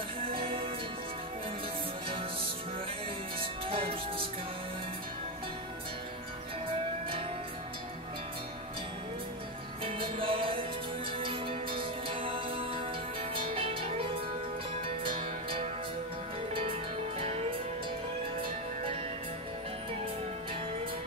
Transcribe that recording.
Haze when the first rays touch the sky. And the night winds die.